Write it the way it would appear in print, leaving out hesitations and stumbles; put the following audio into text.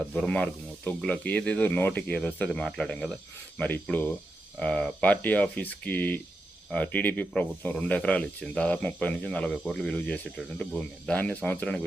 దుర్మార్గము, తొగ్గులకు ఏదేదో నోటికి ఏదో వస్తే అది మాట్లాడాం కదా. మరి ఇప్పుడు పార్టీ ఆఫీస్కి టీడీపీ ప్రభుత్వం 2 ఎకరాలు ఇచ్చింది. దాదాపు 30 నుంచి 40 కోట్లు విలువ చేసేటటువంటి భూమి. దాన్ని సంవత్సరానికి